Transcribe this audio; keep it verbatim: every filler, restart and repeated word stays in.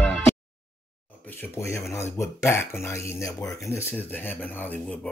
It's your boy Heaven Hollywood back on I E Network, and this is the Heaven Hollywood.